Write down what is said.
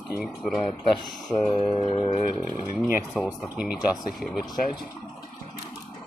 Które też nie chcą ostatnimi czasy się wytrzeć.